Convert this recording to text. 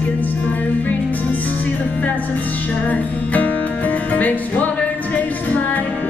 Against my rings and see the facets shine. Makes water taste like.